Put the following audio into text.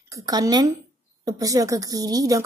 Ke kanan, lepas tu ke kiri dan.